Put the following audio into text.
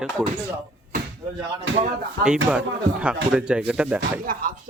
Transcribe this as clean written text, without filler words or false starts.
করেছে। এইবার ঠাকুরের জায়গাটা দেখাই।